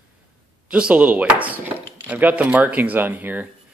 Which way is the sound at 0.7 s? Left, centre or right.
Centre.